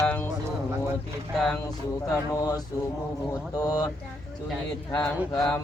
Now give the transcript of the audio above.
Suhuṭṭhitaṃ sukhaṇo sumuhutto suyiṭṭhaṃ.